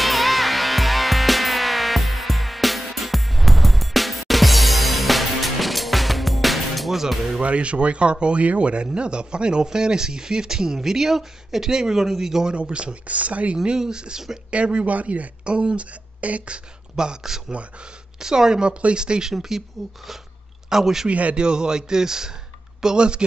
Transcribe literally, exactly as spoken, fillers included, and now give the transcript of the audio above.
What's up, everybody? It's your boy Carpo here with another Final Fantasy fifteen video, and today we're gonna be going over some exciting news. It's for everybody that owns an Xbox One. Sorry, my PlayStation people. I wish we had deals like this, but let's get